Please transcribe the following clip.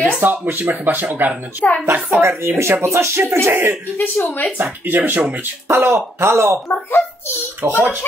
Wiesz co, musimy chyba się ogarnąć. Tak, Tak, ogarnijmy się, bo coś się tu dzieje. Idę się umyć. Tak, idziemy się umyć. Halo, halo. Marchewki. No chodź.